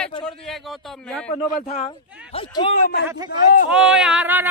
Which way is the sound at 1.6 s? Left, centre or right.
Left.